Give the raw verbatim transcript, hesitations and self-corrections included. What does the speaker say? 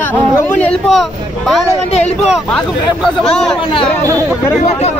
గమ్మున వెళ్ళిపో, బాగాలేదంటే వెళ్ళిపో. మాకు ప్రేమ కోసం.